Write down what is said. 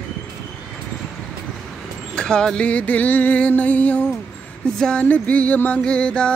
खाली दिल नहीं हो जान भी मंगदा।